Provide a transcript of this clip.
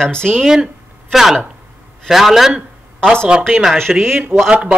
50. فعلا فعلا أصغر قيمة 20 وأكبر.